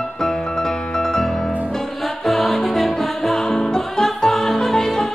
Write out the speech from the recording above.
Por la calle de Alcalá, con la falda.